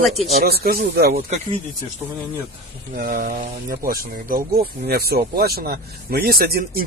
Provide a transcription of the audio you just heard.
Расскажу, да, вот как видите, что у меня нет неоплаченных долгов, у меня все оплачено, но есть один